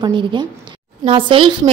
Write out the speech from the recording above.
பண்ணியிருக்கேன். நான் செல்ஃப்.